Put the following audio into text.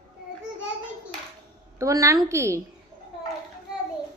তোমার নাম কি?